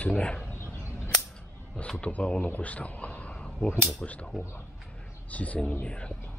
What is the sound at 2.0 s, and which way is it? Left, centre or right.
Speech, left.